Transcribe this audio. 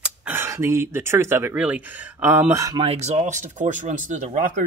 The truth of it, really. My exhaust, of course, runs through the rocker.